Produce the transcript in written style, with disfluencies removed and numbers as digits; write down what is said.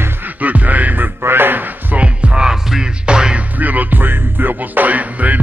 The game and fame sometimes seems strange, penetrating, devastating, ain't.